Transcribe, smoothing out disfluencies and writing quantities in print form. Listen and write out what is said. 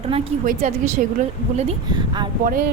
ঘটনা কি হয়েছে আজকে সেগুলো বলে দিই, আর পরে।